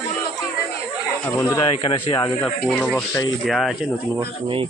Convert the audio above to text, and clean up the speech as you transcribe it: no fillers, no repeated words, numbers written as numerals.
আর বন্ধুরা, এখানে সেই আগেকার পুরোনো বক্সটাই দেওয়া আছে, নতুন বক্স নেই।